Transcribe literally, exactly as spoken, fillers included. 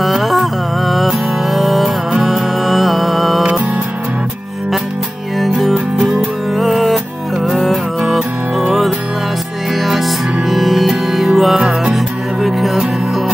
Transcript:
At the end of the world, or the last thing I see, you are never coming home.